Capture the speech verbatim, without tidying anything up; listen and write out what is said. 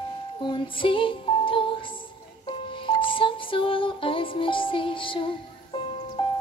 Un citus es apsolu aizmirsīšu.